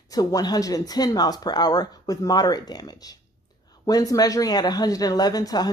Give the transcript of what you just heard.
to 110 miles per hour with moderate damage. Winds measuring at 111 to